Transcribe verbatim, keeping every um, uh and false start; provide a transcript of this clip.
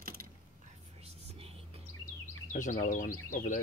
Our first snake. There's another one over there.